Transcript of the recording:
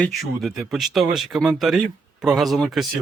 Чудите? Почитав ваші коментарі про газонокосілку.